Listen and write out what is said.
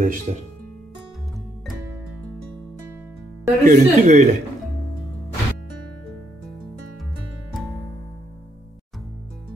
Arkadaşlar. Görüntü böyle.